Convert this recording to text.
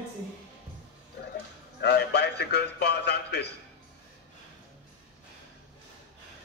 All right, bicycles, pause and twist.